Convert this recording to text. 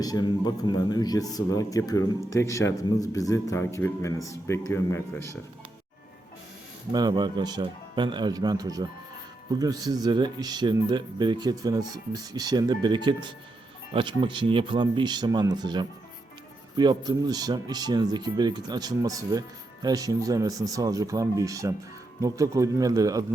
Bakımlarını ücretsiz olarak yapıyorum. Tek şartımız bizi takip etmeniz. Bekliyorum arkadaşlar. Merhaba arkadaşlar, ben Ercüment Hoca. Bugün sizlere iş yerinde bereket ve nasıl iş yerinde bereket açmak için yapılan bir işlemi anlatacağım. Bu yaptığımız işlem iş yerinizdeki bereketin açılması ve her şeyin düzelmesini sağlayacak olan bir işlem. Nokta koyduğum yerlere adını